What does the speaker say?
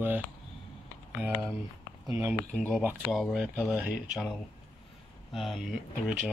And then we can go back to our A-pillar heater channel original.